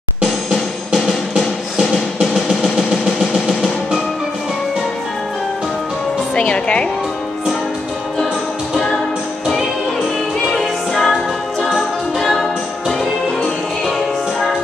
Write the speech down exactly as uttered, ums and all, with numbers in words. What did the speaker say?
Sing it, okay?